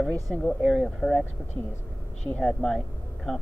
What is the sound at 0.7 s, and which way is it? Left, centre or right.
Speech, centre.